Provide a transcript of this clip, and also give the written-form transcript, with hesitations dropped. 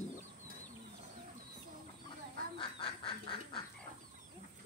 (no speech)